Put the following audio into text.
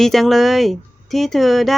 ดีจังเลยที่เธอได้